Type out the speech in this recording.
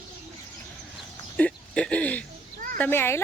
તમે આયેલા?